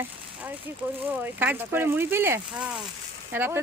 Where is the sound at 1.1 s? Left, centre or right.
Centre.